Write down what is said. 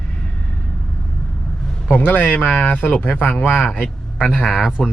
ผมก็เลยมาสรุปให้ฟังว่าไอ้ปัญหาฝุ่น